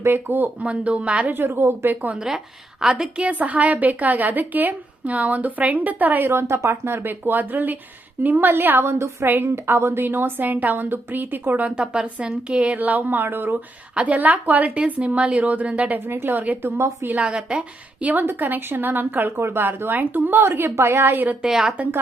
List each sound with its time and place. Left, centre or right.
0.0 s a woman's voice: right
1.3 s a woman's voice: right
2.1 s a woman's voice: centre; by 6.3 s right
6.3 s a woman's voice: right
13.9 s a woman's voice: right
16.0 s a woman's voice: right
16.4 s a woman's voice: right
16.7 s a woman's voice: right
17.2 s a woman's voice: centre
18.0 s a woman's voice: right
21.4 s a woman's voice: centre